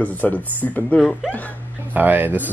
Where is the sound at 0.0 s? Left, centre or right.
Left.